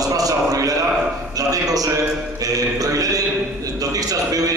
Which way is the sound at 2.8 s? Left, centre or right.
Right.